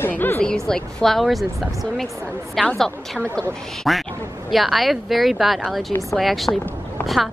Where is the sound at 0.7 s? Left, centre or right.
Centre.